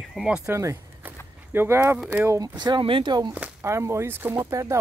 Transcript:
Vou mostrando aí. Eu gravo, geralmente eu armo a isca uma perto da